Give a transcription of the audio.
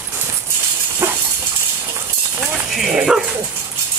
Ucci.